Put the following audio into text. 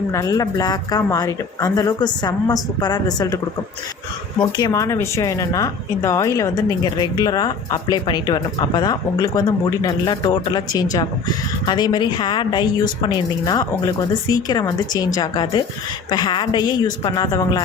நல்ல பிளாக்காக மாறிடும். அந்தளவுக்கு செம்ம சூப்பராக ரிசல்ட் கொடுக்கும். முக்கியமான விஷயம் என்னென்னா, இந்த ஆயிலை வந்து நீங்கள் ரெகுலராக அப்ளை பண்ணிட்டு வரணும். அப்போ தான் உங்களுக்கு வந்து முடி நல்லா டோட்டலாக சேஞ்ச் ஆகும். அதேமாதிரி hair dye use பண்ணியிருந்தீங்கன்னா உங்களுக்கு வந்து சீக்கிரம் வந்து சேஞ்ச் ஆகாது. இப்போ ஹேர் டையே யூஸ் பண்ணாதவங்களா.